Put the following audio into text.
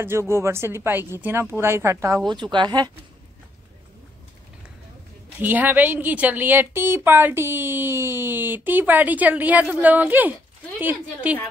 जो गोबर से लिपाई की थी ना, पूरा इकट्ठा हो चुका है। यहाँ पे इनकी चल रही है T party, T party चल रही है तुम लोगों की। टी।